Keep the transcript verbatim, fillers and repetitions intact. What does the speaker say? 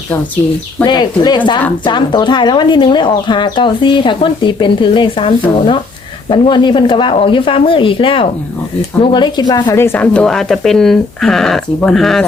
เก้าสี่ เลขเลขสามสามตัวท้ายแล้ววันที่หนึ่งเลขออกหาเก้าสี่ถ้าคนตีเป็นถึงเลขสามตัวเนาะมันงวดนี้เพิ่นก็ว่าออกอยู่ฟ้ามืออีกแล้ว ออกอี หนูก็เลยคิดว่าถ้าเลขสามตัวอาจจะเป็นหา สิบ่หนี หา